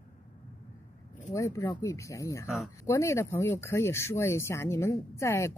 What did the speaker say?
我也不知道贵便宜哈。国内的朋友可以说一下，你们在。